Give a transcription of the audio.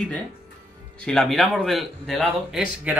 Si la miramos de lado, es